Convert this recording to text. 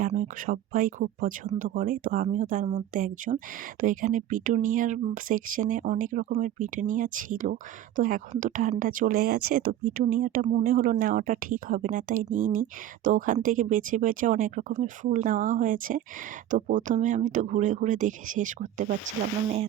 জানোই সবাই খুব পছন্দ করে, তো আমিও তার মধ্যে একজন। তো এখানে পিটুনিয়ার সেকশনে অনেক রকমের পিটুনিয়া ছিল। তো এখন তো ঠান্ডা চলে গেছে, তো পিটুনিয়াটা মনে হলো নেওয়াটা ঠিক হবে না, তাই নিইনি। তো ওখান থেকে বেছে বেছে অনেক রকমের ফুল নেওয়া হয়েছে। তো প্রথমে আমি তো ঘুরে ঘুরে দেখে শেষ করতে পারছিলাম না, মানে।